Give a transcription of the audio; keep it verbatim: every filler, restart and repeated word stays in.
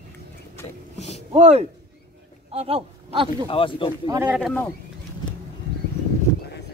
Woi. Awas kau. Awas itu. Awas itu. Ada ada mau.